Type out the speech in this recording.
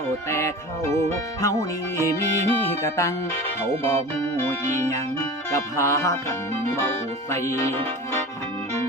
แต่เขา เฮานี่มีกะตัง เขาบ่ฮู้อีหยัง ก็พากันเว้าใส่ หัน